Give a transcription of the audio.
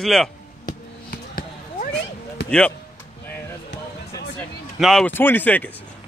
Left. 40? Yep. Man, that's a long 10 seconds. No, it was 20 seconds.